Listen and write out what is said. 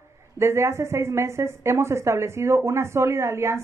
Desde hace 6 meses hemos establecido una sólida alianza.